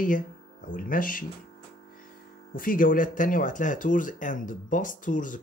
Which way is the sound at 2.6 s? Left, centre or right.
Left.